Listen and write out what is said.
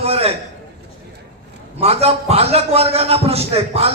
आहे. माझा पालक वर्गांना प्रश्न आहे.